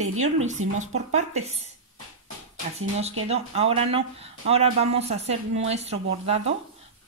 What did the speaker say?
Anterior lo hicimos por partes. Así nos quedó. Ahora no. Ahora vamos a hacer nuestro bordado.